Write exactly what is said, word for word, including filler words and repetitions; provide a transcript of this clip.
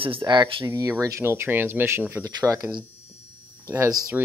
This is actually the original transmission for the truck. It has three.